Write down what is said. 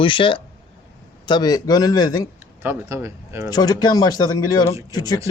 Bu işe tabii gönül verdin. Tabii. Evet. Çocukken başladın biliyorum. Çocukken.